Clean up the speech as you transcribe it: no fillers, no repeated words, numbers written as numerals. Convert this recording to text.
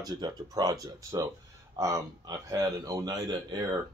Project after project. So I've had an Oneida Air.